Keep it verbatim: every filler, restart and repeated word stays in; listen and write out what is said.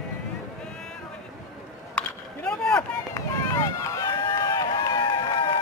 Get over!